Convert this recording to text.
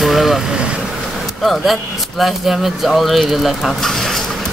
Gorilla. Oh, that splash damage already did like half.